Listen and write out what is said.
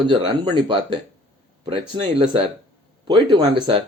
கொஞ்சம் ரன் பண்ணி பார்த்தேன். பிரச்சனை இல்லை சார். போயிட்டு வாங்க சார்.